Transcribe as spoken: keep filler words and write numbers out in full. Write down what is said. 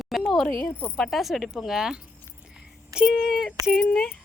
ஒரு ஈர்ப்பு. பட்டாசு வெடிப்புங்க. சீ சீன்னு.